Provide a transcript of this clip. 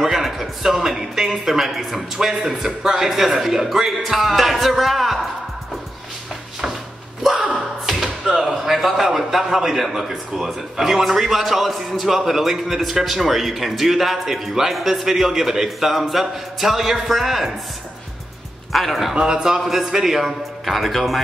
We're gonna cook so many things. There might be some twists and surprises. It's gonna be a great time. That's a wrap. Wow. Ugh, I thought that probably didn't look as cool as it felt. If you want to rewatch all of season 2, I'll put a link in the description where you can do that. If you like this video, give it a thumbs up. Tell your friends. I don't know. Well, that's all for this video. Gotta go my